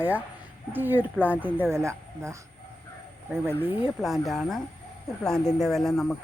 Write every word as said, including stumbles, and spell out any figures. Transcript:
ഇത് ഈ ഒരു പ്ലാന്റിന്റെ വില ഇതാ, ഇത്രയും വലിയ പ്ലാന്റാണ്. ഈ പ്ലാന്റിന്റെ വില നമുക്ക്.